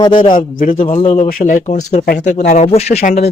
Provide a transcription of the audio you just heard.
আমাদের। আর ভিডিওতে ভালো লাগলে অবশ্যই লাইক কমেন্টস করে পাশে থাকবেন। আর অবশ্যই সান্ডা।